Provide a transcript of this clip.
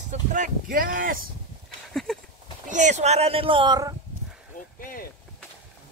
Strike, guys. Piye suarane, Lor? Oke.